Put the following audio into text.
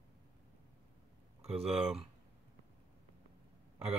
Because I got